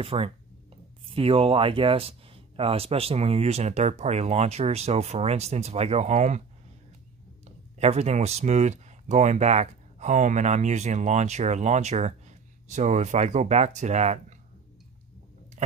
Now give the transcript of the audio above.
Different feel, I guess, especially when you're using a third-party launcher. So for instance, if I go home, everything was smooth. Going back home and I'm using Lawnchair Launcher. So if I go back to that,